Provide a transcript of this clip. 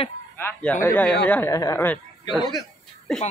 Ya, ya, ya, ya, ya, ya.